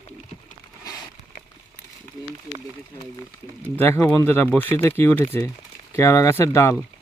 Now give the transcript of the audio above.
দেখো বন্ধুরা, বড়শিতে কি উঠেছে, কেওড়া গাছের ডাল।